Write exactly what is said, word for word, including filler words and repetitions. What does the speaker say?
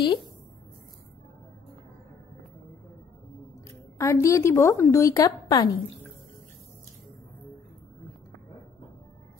আর দিয়ে দিব দুই কাপ পানি।